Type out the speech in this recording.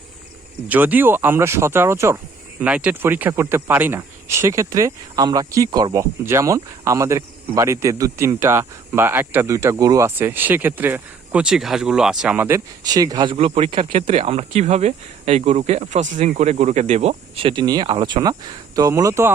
যদিও আমরা সচরাচর নাইট্রেট পরীক্ষা করতে পারি না, সেক্ষেত্রে আমরা কি করব? যেমন আমাদের বাড়িতে দু তিনটা বা একটা দুইটা গরু আছে, সেক্ষেত্রে কচি ঘাসগুলো আছে আমাদের, সেই ঘাসগুলো পরীক্ষার ক্ষেত্রে আমরা কিভাবে এই গরুকে প্রসেসিং করে গরুকে দেব সেটি নিয়ে আলোচনা। তো মূলত।